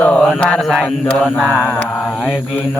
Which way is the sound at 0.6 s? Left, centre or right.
Centre.